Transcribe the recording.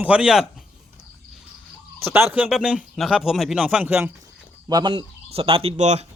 ขออนุญาต สตาร์ทเครื่องแป๊บนึงนะครับผมให้พี่น้องฟังเครื่อง ว่ามันสตาร์ทติดบ่